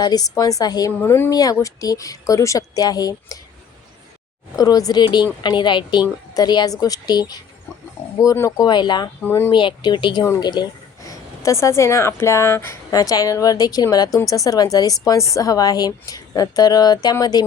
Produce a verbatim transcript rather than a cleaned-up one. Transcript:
Response आहे म्हणून मी या गोष्टी करू शकते आहे. रोज रीडिंग आणि रायटिंग, तर याच गोष्टी बोर नको व्हायला म्हणून मी ॲक्टिव्हिटी घेऊन गेले. तसाच आहे ना, आपल्या चॅनलवर देखील मला तुमचा सर्वांचा रिस्पॉन्स हवा आहे. तर त्यामध्ये.